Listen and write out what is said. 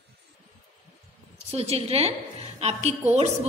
So children, आपकी course